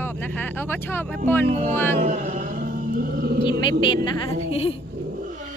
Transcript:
อบนะคะเอาเขาชอบให้ป้อนงวง กินไม่เป็นนะคะ